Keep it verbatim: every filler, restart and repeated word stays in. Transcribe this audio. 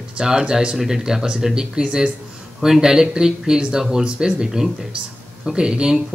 Charge isolated capacitor decreases when dielectric fills the whole space between plates. Okay, again.